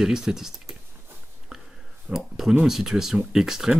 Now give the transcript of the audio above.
Série statistique. Alors, prenons une situation extrême.